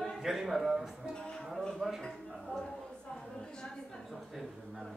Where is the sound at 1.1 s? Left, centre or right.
Centre.